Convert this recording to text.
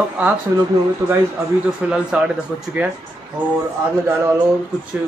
आप सभी लोग ठीक होंगे। तो गाइस अभी तो फिलहाल 10:30 बज चुके हैं और आज मैं जाने वाला हूँ कुछ।